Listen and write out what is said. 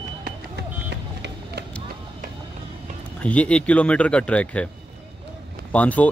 ये 1 किलोमीटर का ट्रैक है, 500।